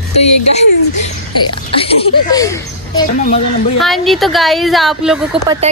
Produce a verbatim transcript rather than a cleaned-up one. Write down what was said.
तो ये गाइस, हाँ जी, तो गाइस आप लोगों को पता है।